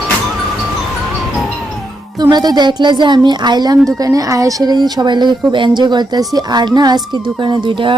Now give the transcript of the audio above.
তোমরা তো দেখলে যে আমি আইলাম দোকানে, আয়া সেরে সবাই লাগে খুব এনজয় করতেছি। আর না আজকে দোকানে দুইটা।